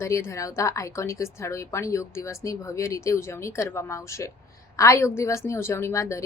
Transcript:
સૌંદર્ય ધરાવતા આઇકોનિક સ્થળોએ પણ યોગ દિવસની ભવ્ય રીતે ઉજવણી કરવામાં આવશે. આ યોગ દિવસની ઉજવણીમાં દરેક